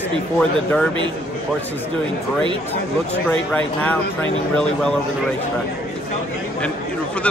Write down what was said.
Before the Derby, horse is doing great, looks great right now, training really well over the racetrack. And you know, for this